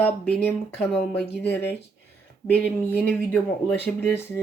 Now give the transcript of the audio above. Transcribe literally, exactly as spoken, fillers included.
Benim kanalıma giderek benim yeni videoma ulaşabilirsiniz.